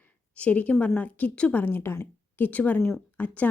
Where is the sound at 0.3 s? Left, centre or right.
Centre.